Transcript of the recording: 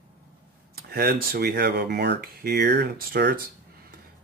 Head, so we have a mark here that starts.